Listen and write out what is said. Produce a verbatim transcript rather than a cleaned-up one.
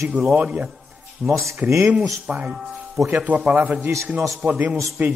De glória. Nós cremos, Pai, porque a Tua palavra diz que nós podemos pedir.